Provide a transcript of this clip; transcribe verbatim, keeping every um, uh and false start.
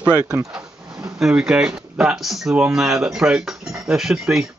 Broken. There we go. That's the one there that broke. There should be.